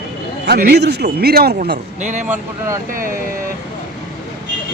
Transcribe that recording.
మీ దృష్టిలో మీరేమనుకుంటున్నారు? నేనేమనుకుంటున్నా అంటే.